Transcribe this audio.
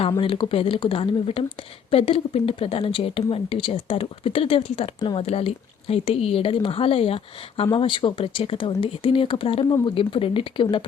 బ్రాహ్మణులకు, పేదలకు దానం ఇవ్వటం, పెద్దలకు పిండ ప్రదానం చేయటం వంటివి చేస్తారు. పితృదేవతల తర్పణం వదలాలి. అయితే ఈ ఏడాది మహాలయ అమావాస్యకు ఒక ప్రత్యేకత ఉంది. దీని యొక్క ప్రారంభం, ముగింపు రెండింటికి ఉన్న